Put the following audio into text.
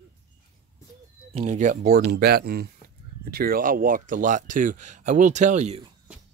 And you got board and batten material. I'll walk the lot too. I will tell you,